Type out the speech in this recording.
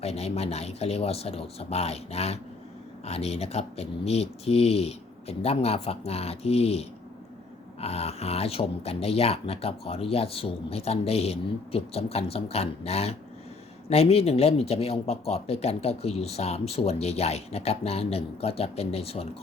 ไปไหนมาไหนก็เรียกว่าสะดวกสบายนะ อันนี้นะครับเป็นมีดที่เป็นด้ามงาฝักงาที่ หาชมกันได้ยากนะครับ ขออนุญาตซูมให้ท่านได้เห็นจุดสำคัญสำคัญนะ ในมีดหนึ่งเล่มจะมีองค์ประกอบด้วยกันก็คืออยู่ 3 ส่วนใหญ่ๆนะครับนะหนึ่งก็จะเป็นในส่วน